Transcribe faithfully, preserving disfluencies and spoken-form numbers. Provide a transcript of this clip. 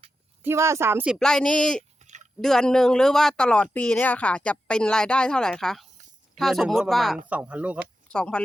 ที่ว่าสามสิบไร่นี่เดือนหนึ่งหรือว่าตลอดปีเนี่ยค่ะ จะเป็นรายได้เท่าไหร่คะ ถ้าสมมุติว่า สองพันลูกครับ สองพัน